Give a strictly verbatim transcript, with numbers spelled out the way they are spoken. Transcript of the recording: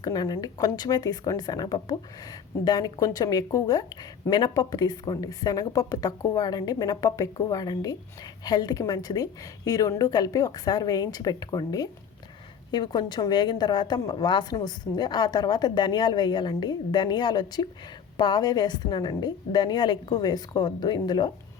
తీసుకున్నానండి. కొంచెమే తీసుకోండి శనగపప్పు, దానికి కొంచెం ఎక్కువగా మినపప్పు తీసుకోండి. శనగపప్పు తక్కువ వాడండి, మినపప్పు ఎక్కువ వాడండి, హెల్త్కి మంచిది. ఈ రెండు కలిపి ఒకసారి వేయించి పెట్టుకోండి. ఇవి కొంచెం వేగిన తర్వాత వాసన వస్తుంది. ఆ తర్వాత ధనియాలు వేయాలండి. ధనియాలు వచ్చి పావే వేస్తున్నానండి. ధనియాలు ఎక్కువ వేసుకోవద్దు ఇందులో.